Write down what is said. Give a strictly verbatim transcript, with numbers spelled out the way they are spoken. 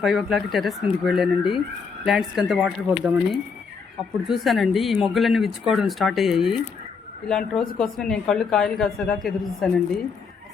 Five ఓ clock terrace మీదకి వెళ్ళానండి, ప్లాంట్స్కి అంతా వాటర్ పోద్దామని. అప్పుడు చూశానండి, ఈ మొగ్గలన్నీ విచ్చుకోవడం స్టార్ట్ అయ్యాయి. ఇలాంటి రోజు కోసమే నేను కళ్ళు కాయలు కాసేదాకా ఎదురు చూశానండి.